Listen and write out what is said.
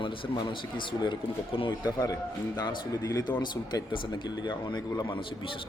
বাংলাদেশের মানুষে কি চুল এরকম কখনো হইতে পারে? আর চুলে দিলে তো অনেক চুল কাটতেছে না, কি লিগে অনেকগুলো মানুষে বিশ্বাস।